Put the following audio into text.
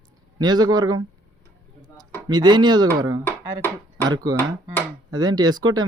నియోజకవర్గం మీదే నియోజకవర్గం? అరకు. అరకు. అదేంటి ఎస్కోట?